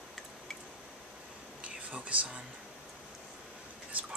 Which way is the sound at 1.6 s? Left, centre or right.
Right.